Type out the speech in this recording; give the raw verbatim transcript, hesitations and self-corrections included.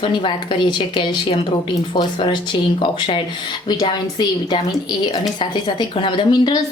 ની વાત કરીએ છીએ, calcium, protein, phosphorus, zinc oxide, vitamin C, vitamin A અને સાથે સાથે ઘણા બધા મિનરલ્સ.